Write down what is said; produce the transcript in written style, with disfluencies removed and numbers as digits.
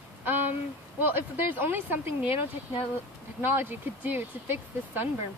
Well, if there's only something nanotechnology could do to fix this sunburn.